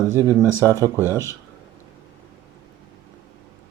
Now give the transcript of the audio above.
Bir mesafe koyar.